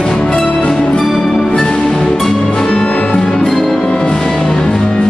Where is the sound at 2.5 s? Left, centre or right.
Centre.